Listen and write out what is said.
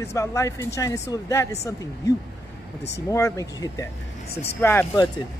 It's about life in China, so if that is something you want to see more of, make sure you hit that subscribe button.